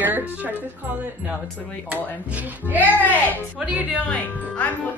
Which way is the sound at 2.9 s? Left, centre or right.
Left.